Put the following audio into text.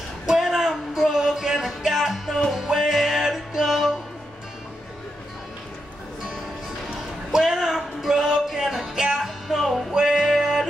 When I'm broke and I got nowhere to go. When I'm broke and I got nowhere.